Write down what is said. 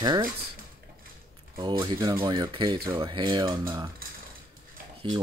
Carrots? Oh, he's gonna go on your case. Oh, hell nah. He